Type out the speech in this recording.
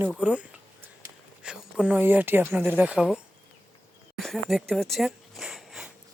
করুন, সম্পূর্ণ ইয়াটি আপনাদের দেখাবো। দেখতে পাচ্ছেন।